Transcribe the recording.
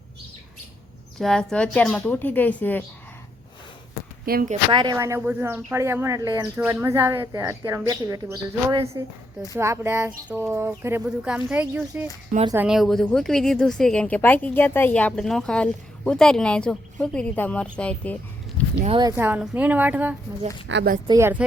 જો આ તો અત્યારમાં તો ઉઠી ગઈ છે, કેમ કે પારેવાને એવું બધું આમ ફળિયા મને એટલે એને જોવાની મજા આવે. તે અત્યારે આમ બેઠી બેઠી બધું જોવે છે. તો જો આપણે આજ તો ઘરે બધું કામ થઈ ગયું છે. મરચાં ને એવું બધું સૂકવી દીધું છે, કેમ કે પાકી ગયા હતા એ આપણે નોખા ઉતારીને જો સૂકવી દીધા મરચાં તે. ને હવે જવાનું છે નીણ વાટવા. મજા આ બસ તૈયાર થઈ.